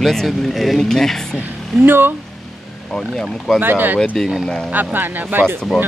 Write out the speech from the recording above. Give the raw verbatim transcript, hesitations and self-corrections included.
Blessed with any kids? No. Oh, nyie hamkuanza Bado. Wedding na Hapana, bado. Firstborn.